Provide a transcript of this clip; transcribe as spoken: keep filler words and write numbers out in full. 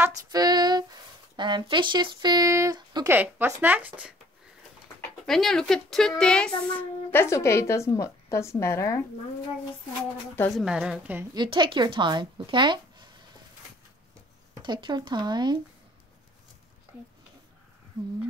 Cat's food and fish's food. Okay, what's next? When you look at two things, that's okay. It doesn't doesn't matter. 망가졌어요. Doesn't matter. Okay, you take your time. Okay. Take your time. Mm.